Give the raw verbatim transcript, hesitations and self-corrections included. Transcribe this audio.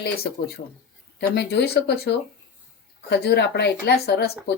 લઈ શકો છો. તમે જોઈ શકો છો, ખજૂર આપણા એટલા સરસ.